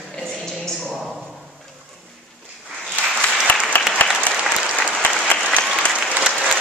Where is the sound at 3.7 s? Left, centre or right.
Left.